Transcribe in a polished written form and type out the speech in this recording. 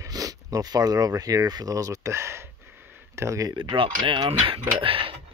A little farther over here for those with the tailgate that dropped down, but